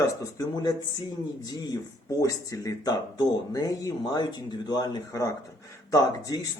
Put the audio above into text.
Часто стимуляційні дії в постілі та до неї мають індивідуальний характер. Так, дійсно.